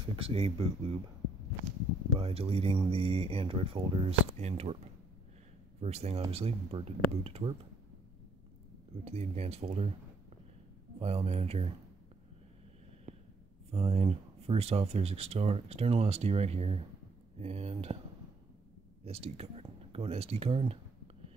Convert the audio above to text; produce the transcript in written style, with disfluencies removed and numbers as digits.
Fix a boot loop by deleting the Android folders in TWRP. First thing, obviously, boot to TWRP. Go to the advanced folder, file manager. Find, first off, there's external SD right here, and SD card. Go to SD card.